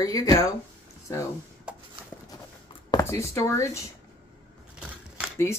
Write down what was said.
There you go. So, two storage. These